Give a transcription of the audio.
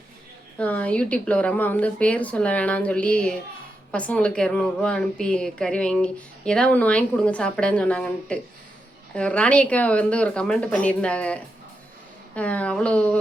யூடியூப்பில் ஒரு அம்மா வந்து பேர் சொல்ல வேணாம்னு சொல்லி பசங்களுக்கு 200 ரூவா அனுப்பி கறி வாங்கி ஏதாவது ஒன்று வாங்கி கொடுங்க சாப்பிடன்னு சொன்னாங்கன்ட்டு ராணி அக்கா வந்து ஒரு கமெண்ட் பண்ணியிருந்தாங்க. அவ்வளோ.